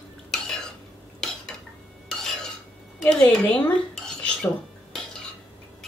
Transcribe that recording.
Edhe e lejmë kështu.